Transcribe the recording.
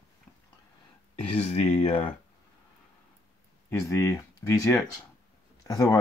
is the VTX. Otherwise,